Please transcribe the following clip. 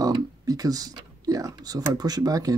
Because, yeah, so if I push it back in,